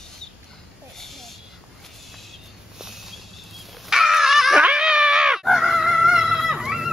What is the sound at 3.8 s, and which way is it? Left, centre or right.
Dog, centre.